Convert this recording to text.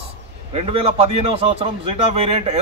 2015వ సంవత్సరం, zeta variant.